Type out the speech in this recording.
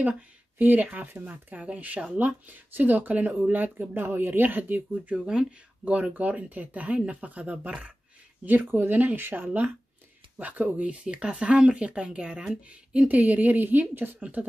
Fiiri caafimaadkaaga, insha Allah. Sidoo kalena owlaad gabdhaha oo yaryar haddii kuu joogaan, goor goor intay tahay nafaqada bar jirkoodana, insha Allah, wax ka ogeysii, qaas ahaan markay qaangaaraan. Intay yaryar yihiin just cuntada.